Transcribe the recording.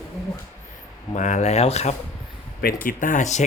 มาแล้วครับ เป็นกีตาร์เช็ค